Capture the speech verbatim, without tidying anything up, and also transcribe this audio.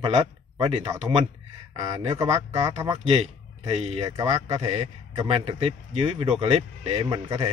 Plus với điện thoại thông minh. À, nếu các bác có thắc mắc gì thì các bác có thể comment trực tiếp dưới video clip để mình có thể.